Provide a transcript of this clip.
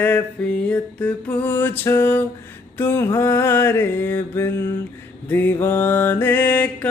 कैफियत पूछो तुम्हारे बिन दीवाने।